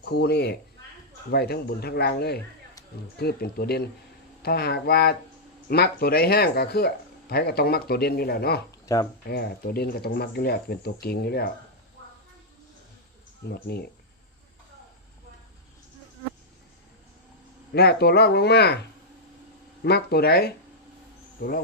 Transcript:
คู่นี้ไว้ทั้งบนทั้งล่างเลย คือเป็นตัวเด่น ถ้าหากว่ามักตัวใดแฮงก็คือไผก็ต้องมักตัวเด่นอยู่แล้วเนาะ ครับ เออ ตัวเด่นก็ต้องมักอยู่แล้ว เป็นตัวเก่งอยู่แล้ว งวดนี้ และตัวรองลงมา มักตัวใด ตัวรอง